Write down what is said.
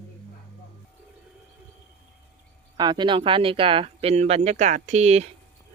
ค่ะพี่น้องคะนี่ก็เป็นบรรยากาศที่